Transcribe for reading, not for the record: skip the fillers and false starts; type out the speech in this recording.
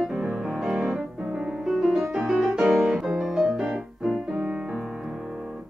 (no speech)